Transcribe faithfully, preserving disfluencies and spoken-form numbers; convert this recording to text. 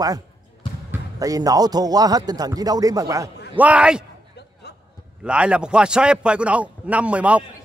Bạn. Tại vì nổ thua quá hết tinh thần chiến đấu điểm mà các bạn. Quay lại là một pha xoáy ép của nổ năm mười một.